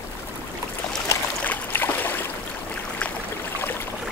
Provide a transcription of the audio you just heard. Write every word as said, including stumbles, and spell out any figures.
(no speech)